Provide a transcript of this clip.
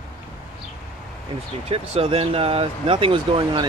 Interesting trip. So then nothing was going on.